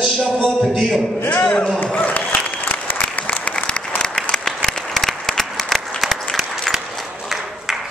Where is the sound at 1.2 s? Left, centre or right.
Left.